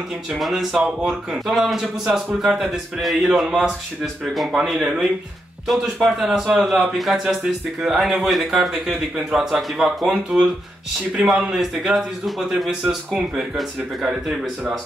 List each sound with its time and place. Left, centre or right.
0.3 s a man's voice: centre